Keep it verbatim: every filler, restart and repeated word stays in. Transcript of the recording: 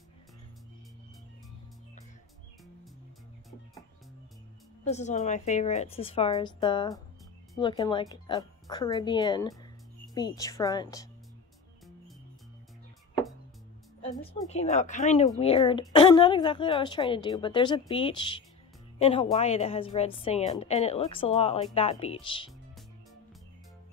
This is one of my favorites as far as the looking like a Caribbean beachfront. And this one came out kind of weird. Not exactly what I was trying to do, but there's a beach in Hawaii that has red sand, and it looks a lot like that beach.